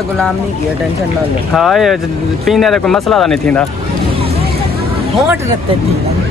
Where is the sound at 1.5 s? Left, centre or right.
Centre.